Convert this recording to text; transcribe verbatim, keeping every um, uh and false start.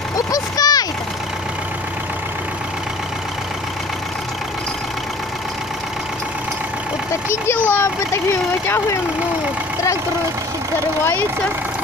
Опускайте! От такі діла, ми так його витягуємо, ну, трактор чуть заривається.